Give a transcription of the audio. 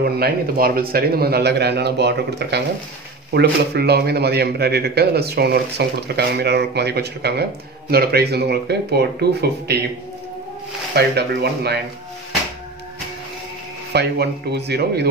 19. இது marble sorry. இந்த மாதிரி நல்ல கிராண்டான பார்டர் கொடுத்துருக்காங்க. உள்ளுக்குள்ள ஃபுல்லாகவே இந்த மாதிரி எம்ப்ராய்டரி இருக்குது. அதில் ஸ்டோன் ஒர்க்ஸும் கொடுத்துருக்காங்க. மிரர் ஒர்க் மாதிரி வச்சுருக்காங்க. இதோட ப்ரைஸ் வந்து உங்களுக்கு இப்போது 250. 5119. 5120. இது.